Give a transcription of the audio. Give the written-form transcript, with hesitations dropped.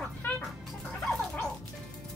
Purple.